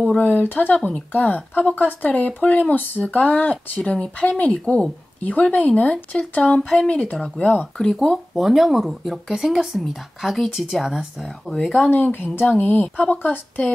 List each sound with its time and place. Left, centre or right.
0.1 s speech: left
7.7 s speech: centre
11.2 s speech: centre
11.9 s speech: left